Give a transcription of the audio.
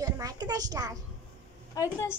Arkadaşlar. Arkadaşlar.